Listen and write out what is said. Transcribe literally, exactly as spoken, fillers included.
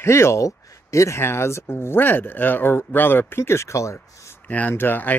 Tail, it has red, uh, or rather a pinkish color. And uh, I